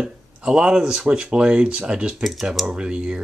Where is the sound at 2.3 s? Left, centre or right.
Centre.